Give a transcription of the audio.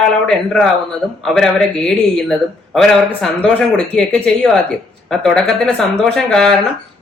അവിടെ എന്റർ ആവുന്നതും അവരവരെ ഗൈഡ് ചെയ്യുന്നതും അവരവർക്ക് സന്തോഷം കൊടുക്കുകയൊക്കെ ചെയ്യും ആദ്യം. ആ തുടക്കത്തിലെ സന്തോഷം കാരണം.